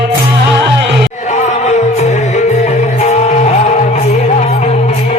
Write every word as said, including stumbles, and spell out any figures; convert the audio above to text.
Shri Ram.